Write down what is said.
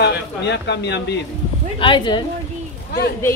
Miaka 200. I did. They